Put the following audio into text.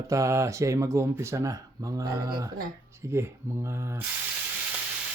At siya ay mag-uumpisa na. Mga Lalagay ko na. Sige, mga.